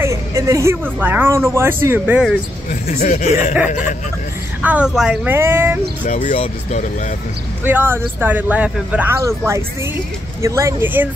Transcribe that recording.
And then he was like, I don't know why she embarrassed. I was like, man. Now we all just started laughing. We all just started laughing, but I was like, see, you're letting your